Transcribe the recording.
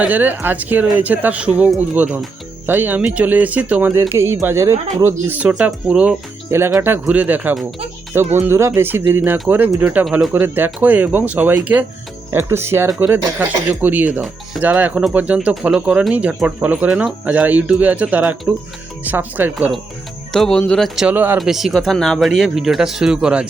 বাজারে আজকে রয়েছে তার শুভ উদ্বোধন, তাই আমি চলে এসেছি তোমাদেরকে এই বাজারে পুরো দৃশ্যটা, পুরো এলাকাটা ঘুরে দেখাবো। তো বন্ধুরা, বেশি দেরি না করে ভিডিওটা ভালো করে দেখো এবং সবাইকে একটু শেয়ার করে দেখার সুযোগ করিয়ে দাও। যারা এখনও পর্যন্ত ফলো করনি, ঝটপট ফলো করে নাও, আর যারা ইউটিউবে আছো তারা একটু সাবস্ক্রাইব করো। তো বন্ধুরা, চলো আর বেশি কথা না বাড়িয়ে ভিডিওটা শুরু করা যাক।